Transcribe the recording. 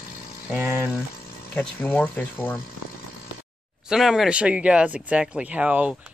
and catch a few more fish for him. So now I'm going to show you guys exactly how